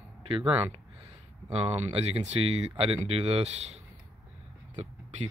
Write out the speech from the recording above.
to your ground. As you can see, I didn't do this. The